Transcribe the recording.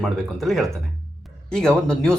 ಮಾಡಬೇಕು ಅಂತೇಳಿ ಹೇಳ್ತಾನೆ. ಈಗ ಒಂದು ನ್ಯೂಸ್.